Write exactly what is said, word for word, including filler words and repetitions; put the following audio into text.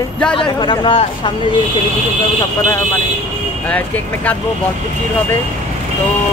এখন আমরা সামনে গিয়ে সেলিব্রেশন করবো, সব কটা মানে কেক মেক কাটবো, ভরপুর চিল হবে। তো।